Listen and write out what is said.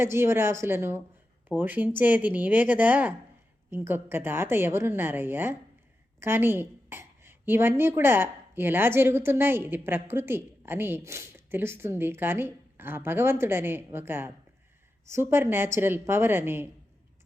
జీవరాశులను పోషించేది నీవే కదా, ఇంకొక దాత ఎవరున్నారయ్యా? కానీ ఇవన్నీ కూడా ఎలా జరుగుతున్నాయి, ఇది ప్రకృతి అని తెలుస్తుంది. కానీ ఆ భగవంతుడనే ఒక super natural power అనే.